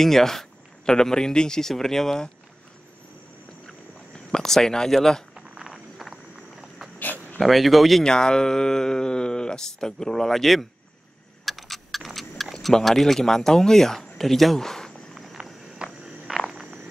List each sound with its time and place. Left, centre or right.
0.0 s speech: centre
3.6 s a sound: centre
5.6 s a sound: centre
7.3 s speech: centre
8.0 s speech: centre
11.4 s clock: centre
12.6 s speech: centre
15.4 s walk: centre
16.3 s a sound: centre